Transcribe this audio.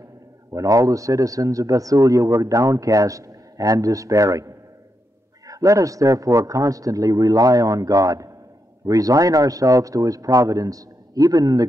when all the citizens of Bethulia were downcast and despairing. Let us therefore constantly rely on God, resign ourselves to His providence, even in the